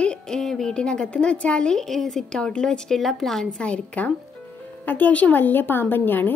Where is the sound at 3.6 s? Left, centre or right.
Left.